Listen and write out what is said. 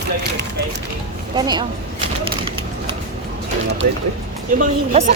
Kani oh. Yung mga hindi Basta.